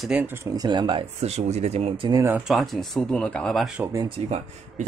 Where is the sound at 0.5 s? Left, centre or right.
Right.